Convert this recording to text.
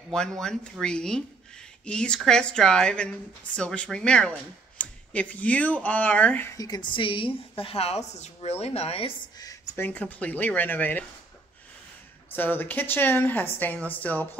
113 Eastcrest Drive in Silver Spring, Maryland. If you are, you can see the house is really nice. It's been completely renovated. So the kitchen has stainless steel.